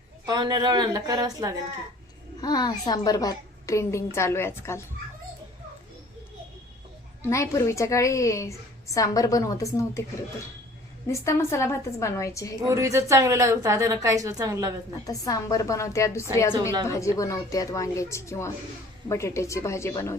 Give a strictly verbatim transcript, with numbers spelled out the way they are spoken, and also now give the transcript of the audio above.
पाहुण्या रावळ्यांना करावंच लागेल की. हा, सांबर भात ट्रेंडिंग चालू आहे आजकाल. नाही, पूर्वीच्या काळी सांबर बनवतच नव्हते खरं तर, नुसता मसाला भातच बनवायचे आहे का? पूर्वीच चांगलं लागत होतं, आता ना काही सुद्धा चांगलं लागत नाही. आता सांबर बनवत्यात, दुसरी अजून काही चव लागत एक भाजी बनवत्यात, वांग्याची किंवा बटाट्याची भाजी बनवत्यात.